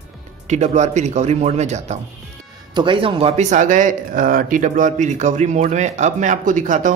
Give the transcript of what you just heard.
TWRP recovery mode में जाता हूँ। तो गाइस हम वापस आ गए TWRP recovery mode में। अब मैं आपको दिखाता हूँ।